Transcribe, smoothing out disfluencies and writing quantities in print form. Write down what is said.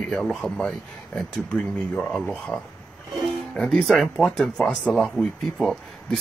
E aloha mai, and to bring me your aloha. And these are important for us, the Lāhui people.